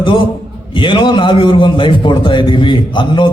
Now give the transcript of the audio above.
ಏನೋ ನಾವ್ ಇವ್ರಿಗೊಂದು ಲೈಫ್ ಕೊಡ್ತಾ ಇದ್ದೀವಿ ಅನ್ನೋ.